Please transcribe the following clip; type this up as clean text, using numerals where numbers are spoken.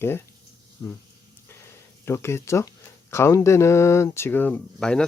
이렇게 했죠? 가운데는 지금 마이너스.